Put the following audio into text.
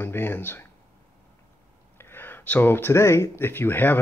Beings. So today, if you haven't